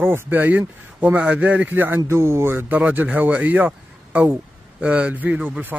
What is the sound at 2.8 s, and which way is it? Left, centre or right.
A man's voice, centre.